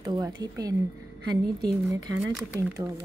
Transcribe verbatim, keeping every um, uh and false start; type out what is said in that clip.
ตัวที่เป็น Honey Dew นะคะ น่าจะเป็นตัว